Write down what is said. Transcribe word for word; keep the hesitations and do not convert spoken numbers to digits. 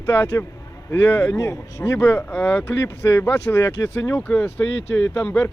Депутатів. Є, ні, ніби е, кліп цей бачили, як Яценюк е, стоїть і там Беркут.